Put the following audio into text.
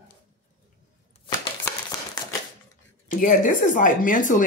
Yeah, this is like mental.